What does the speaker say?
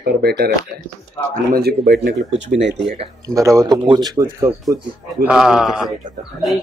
पर बैठा रहता है। हनुमान जी को बैठने के लिए कुछ भी नहीं दिएगा। बराबर, तो कुछ कुछ कुछ कुछ बैठा था।